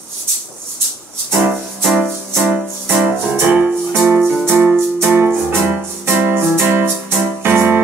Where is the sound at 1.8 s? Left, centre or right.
Centre.